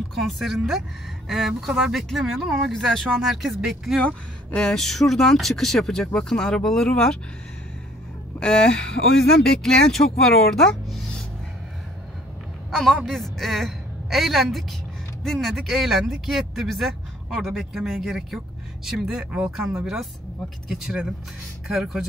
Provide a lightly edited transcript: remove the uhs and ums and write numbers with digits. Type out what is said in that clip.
Konserinde bu kadar beklemiyordum ama güzel. Şu an herkes bekliyor. Şuradan çıkış yapacak. Bakın arabaları var. O yüzden bekleyen çok var orada. Ama biz eğlendik, dinledik, eğlendik. Yetti bize. Orada beklemeye gerek yok. Şimdi Volkan'la biraz vakit geçirelim. Karı koca.